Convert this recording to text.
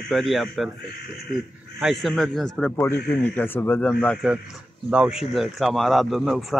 Jucăria perfectă, știi? Hai să mergem spre policlinică să vedem dacă dau și de camaradul meu,